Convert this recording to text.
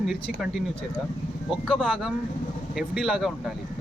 మిర్చి కంటిన్యూ చేద్దాం. ఒక్క భాగం ఎఫ్డి లాగా ఉండాలి.